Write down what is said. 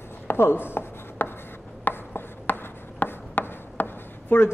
pulse. For